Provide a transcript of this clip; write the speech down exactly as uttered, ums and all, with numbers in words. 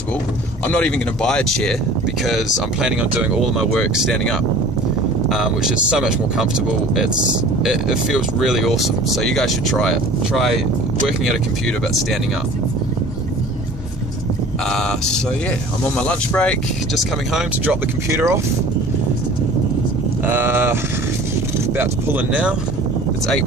I'm not even gonna buy a chair because I'm planning on doing all of my work standing up, um, which is so much more comfortable. It's it, it feels really awesome. So you guys should try it. Try working at a computer but standing up. Uh, so yeah, I'm on my lunch break, just coming home to drop the computer off. Uh, about to pull in now. It's eight.